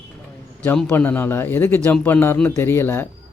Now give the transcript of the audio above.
Jump பண்ணனால. எதுக்கு jump பண்ணாருன்னு தெரியலை.